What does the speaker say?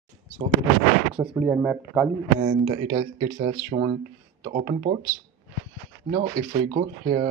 So it has successfully unmapped Kali, and it has shown the open ports. Now if we go here